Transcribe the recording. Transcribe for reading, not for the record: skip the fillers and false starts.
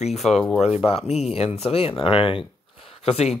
Grief over worry about me in Savannah, right? Because see,